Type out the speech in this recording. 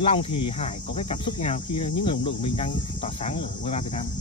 Long thì Hải có cái cảm xúc nào khi những người đồng đội của mình đang tỏa sáng ở U23 Việt Nam?